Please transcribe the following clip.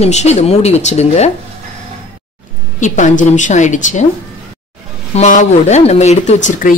நிமிஷம் இதை மூடி வச்சிடுங்க. இப்போ 5 நிமிஷம் ஆயிடுச்சு. மாவோட நம்ம எடுத்து வச்சிருக்கிற